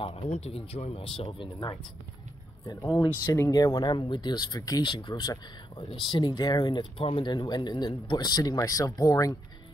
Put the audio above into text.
I want to enjoy myself in the night. Than only sitting there when I'm with those vacation groups, sitting there in the apartment and sitting myself boring.